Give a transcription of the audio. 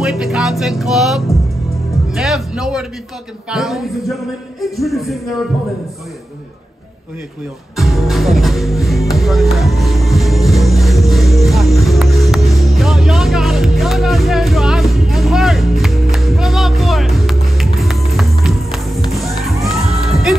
With the Content Club. Nev's nowhere to be fucking found. Ladies and gentlemen, introducing their opponents. Go ahead, go ahead. Go ahead, Cleo. Y'all got it. Y'all got Daniel. I'm hurt. Come up for it.